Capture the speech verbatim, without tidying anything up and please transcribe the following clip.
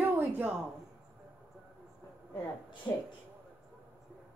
Here we go. And a kick.